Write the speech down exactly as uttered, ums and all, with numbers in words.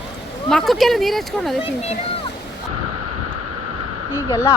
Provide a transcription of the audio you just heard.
ಮಕ್ಕಕ್ಕೆಲ್ಲ ನೀರು ಹಚ್ಕೊಂಡು ಅದೇ ತಿಂತೀನಿ. ಈಗೆಲ್ಲ.